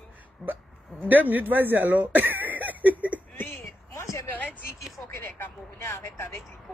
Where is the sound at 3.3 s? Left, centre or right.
Left.